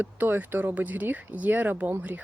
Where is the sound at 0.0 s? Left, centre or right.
Right.